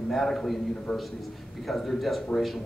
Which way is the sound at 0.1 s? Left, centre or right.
Centre.